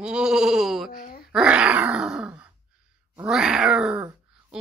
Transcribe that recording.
Ooh.